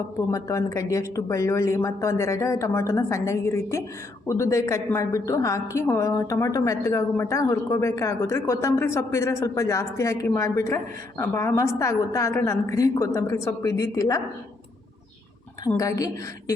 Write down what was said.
ಸೊಪ್ಪು ಮತ್ತು ಒಂದು ಗಡ್ಡೆಯಷ್ಟು ಬೆಳ್ಳುಳ್ಳಿ ಮತ್ತು ಒಂದೆರಡು ಟೊಮೊಟೊನ ಸಣ್ಣಗೆ ಈ ರೀತಿ ಉದ್ದುದ್ದಾಗಿ ಕಟ್ ಮಾಡಿಬಿಟ್ಟು ಹಾಕಿ ಟೊಮೊಟೊ ಮೆತ್ತಗಾಗೋ ಮಟ್ಟ ಹುರ್ಕೋಬೇಕಾಗುತ್ತೆ. ಕೊತ್ತಂಬರಿ ಸೊಪ್ಪಿದ್ರೆ ಸ್ವಲ್ಪ ಜಾಸ್ತಿ ಹಾಕಿ ಮಾಡಿಬಿಟ್ರೆ ಭಾಳ ಮಸ್ತ್ ಆಗುತ್ತೆ. ಆದರೆ ನನ್ನ ಕಡೆ ಕೊತ್ತಂಬರಿ ಸೊಪ್ಪು ಇದ್ದಿದ್ದಿಲ್ಲ, ಹಾಗಾಗಿ.